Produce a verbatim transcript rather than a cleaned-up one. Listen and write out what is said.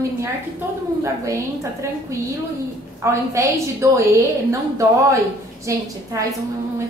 Limiar que todo mundo aguenta, tranquilo, e ao invés de doer, não dói. Gente, traz um, um